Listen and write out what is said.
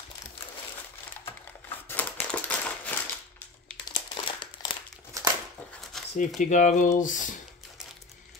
Safety goggles.